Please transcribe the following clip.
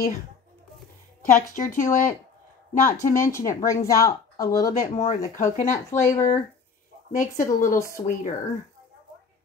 Texture to it. Not to mention it brings out a little bit more of the coconut flavor. Makes it a little sweeter.